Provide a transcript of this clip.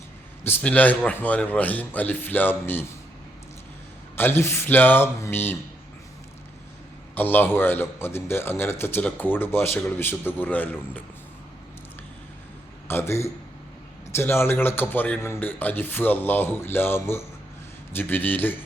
ബിസ്മില്ലാഹിർ റഹ്മാനിർ റഹീം. അലിഫ് ലാം മീം. അലിഫ് ലാം മീം, അള്ളാഹു ആലം. അതിന്റെ അങ്ങനത്തെ ചില കോഡ് ഭാഷകൾ വിശുദ്ധ ഖുർആനിലുണ്ട്. അത് ചില ആളുകളൊക്കെ പറയുന്നുണ്ട്, അലിഫ് അള്ളാഹു, ലാമ് ജിബ്രീൽ.